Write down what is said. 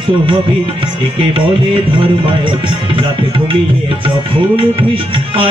হবে, একে বলে ধর্মায়ন। রাতে ঘুমিয়ে যখন উঠিস।